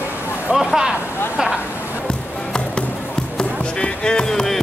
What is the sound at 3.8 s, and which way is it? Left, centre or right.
Music, centre.